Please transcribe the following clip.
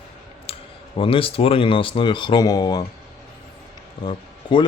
Вони створені на основі хромового кольору.